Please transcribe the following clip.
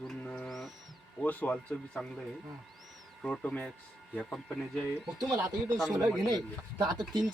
अजून ओसवालचं बी चांगलं आहे. रोटोमॅक्स या कंपन्या जे आहे मग तुम्हाला आता इथून सोलर घेणे चांगलं material आहे. तर आता तीन.